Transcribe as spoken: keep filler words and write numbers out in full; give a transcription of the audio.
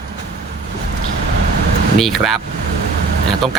นี่ครับ อ่าตรง